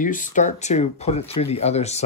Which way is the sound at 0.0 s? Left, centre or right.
Left.